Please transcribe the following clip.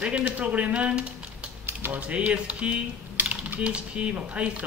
Backend 프로그램은 뭐 JSP, PHP, 뭐 Python.